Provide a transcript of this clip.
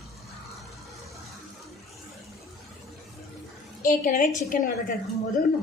ஏற்கனவே சிக்கன் வதக்கும் போது.